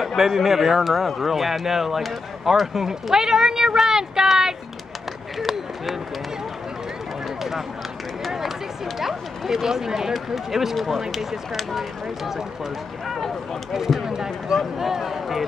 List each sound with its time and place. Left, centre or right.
0.0 s speech: centre
5.4 s a sound: centre
9.0 s speech: centre
13.9 s speech: right
14.8 s speech: centre